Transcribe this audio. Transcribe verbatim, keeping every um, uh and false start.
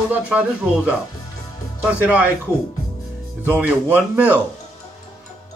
I'll try this rose out. So I said, all right, cool. It's only a one mil.